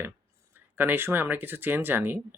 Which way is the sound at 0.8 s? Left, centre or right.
Right.